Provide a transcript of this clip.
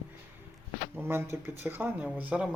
Моменти підсихання. Ось зараз.